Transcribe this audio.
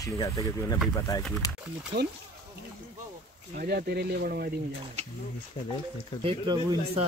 नहीं जाते क्योंकि उन्हें भी पता है कि मिथुन आजा, तेरे लिए बनवा दी मुझे। इसका देख। हे प्रभु इंसान।